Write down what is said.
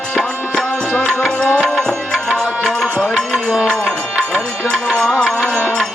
સંસાર સગળો માજળ ભર્યો હરિજનવાણ.